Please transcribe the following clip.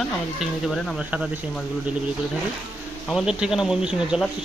আমাদের থেকে নিতে পারেন। আমরা সারা দেশে এই মাছগুলো ডেলিভারি করে থাকি। আমাদের ঠিকানা ময়মনসিংহ জেলা।